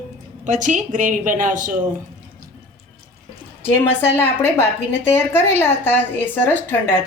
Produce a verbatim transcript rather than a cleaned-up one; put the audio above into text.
પછી ગ્રેવી બનાવશું. જે મસાલા આપણે બાફીને તૈયાર કરેલા હતા એ સરસ ઠંડા.